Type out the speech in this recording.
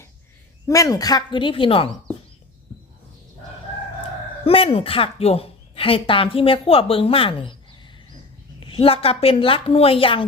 แม่นคักอยู่ที่พี่น้อง แม่นคักอยู่ ให้ตามที่แม่ครัวเบิงมานี่ แล้วก็เป็นหลักหน่วยอย่าง